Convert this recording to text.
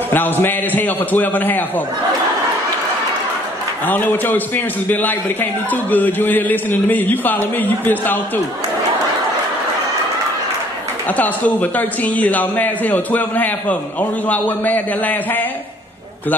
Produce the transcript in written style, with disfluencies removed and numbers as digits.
And I was mad as hell for 12 and a half of them. I don't know what your experience has been like, but it can't be too good. You in here listening to me. If you follow me, you pissed off too. I taught school for 13 years. I was mad as hell, 12 and a half of them. The only reason why I wasn't mad that last half, because I